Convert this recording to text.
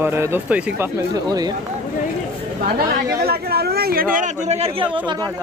और दोस्तों इसी के पास में हो रही है। 14,000।